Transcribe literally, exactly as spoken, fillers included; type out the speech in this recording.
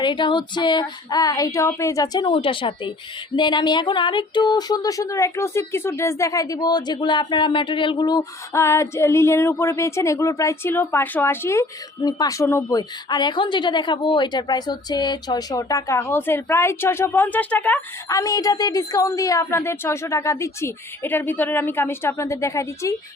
এটা হচ্ছে আহ, এটাও পেয়ে যাচ্ছেন ওইটার সাথেই। দেন আমি এখন আরেকটু সুন্দর সুন্দর এক্সক্লুসিভ কিছু ড্রেস দেখাই দিব, যেগুলো আপনারা ম্যাটেরিয়ালগুলো লিলেনের উপরে পেয়েছেন। এগুলোর প্রাইস ছিল পাঁচশো আশি, পাঁচশো নব্বই। আর এখন যেটা দেখাবো, এটার প্রাইস হচ্ছে ছয়শো টাকা, হোলসেল প্রাইস ছয়শো পঞ্চাশ টাকা। আমি এটাতে ডিসকাউন্ট দিয়ে আপনাদের ছয়শো টাকা দিচ্ছি। এটার ভিতরে আমি কামিজটা আপনাদের দেখাই দিচ্ছি।